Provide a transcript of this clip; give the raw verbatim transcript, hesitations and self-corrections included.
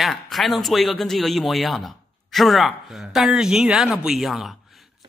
还能做一个跟这个一模一样的，是不是？对。但是银元它不一样啊。